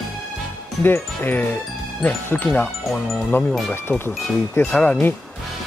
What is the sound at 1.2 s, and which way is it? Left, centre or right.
Speech, left.